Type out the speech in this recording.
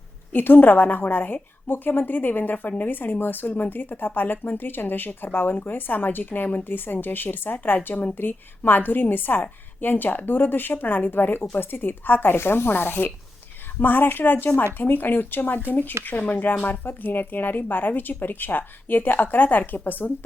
इथून रवाना होणार आहे. मुख्यमंत्री देवेंद्र फडणवीस आणि महसूल मंत्री तथा पालकमंत्री चंद्रशेखर बावनकुळे, सामाजिक न्यायमंत्री संजय शिरसाट, राज्यमंत्री माधुरी मिसाळ यांच्या दूरदृश्य प्रणालीद्वारे उपस्थितीत हा कार्यक्रम होणार आहे. महाराष्ट्र राज्य माध्यमिक आणि उच्च माध्यमिक शिक्षण मंडळामार्फत घेण्यात येणारी 12वीची परीक्षा येत्या 11 तारखेपासून.